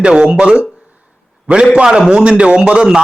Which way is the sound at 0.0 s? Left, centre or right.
Centre.